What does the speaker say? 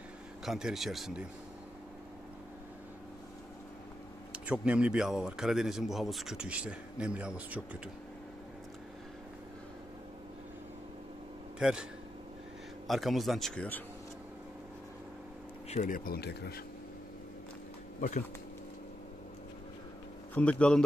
Kanter içerisindeyim. Çok nemli bir hava var. Karadeniz'in bu havası kötü işte. Nemli havası çok kötü. Ter arkamızdan çıkıyor. Şöyle yapalım tekrar. Bakın. Fındık dalında.